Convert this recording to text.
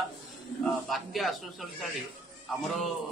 ବାତ୍ୟା ଆଶ୍ରୟସ୍ଥଳୀଠାରେ ଆମର।